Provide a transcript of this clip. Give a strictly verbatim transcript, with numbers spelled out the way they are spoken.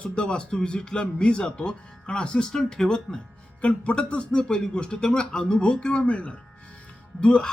सुद्धा वास्तू व्हिजिटला मी जातो, कारण असिस्टंट ठेवत नाही, कारण पटतच नाही पहिली गोष्ट. त्यामुळे अनुभव केव्हा मिळणार? दु.